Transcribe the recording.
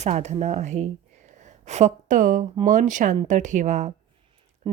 साधना आहे. फक्त मन शांत ठेवा.